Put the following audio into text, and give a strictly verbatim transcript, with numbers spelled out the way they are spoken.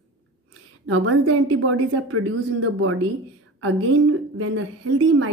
Now once the antibodies are produced in the body, again when a healthy